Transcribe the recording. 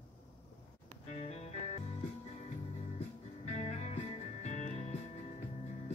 (no speech)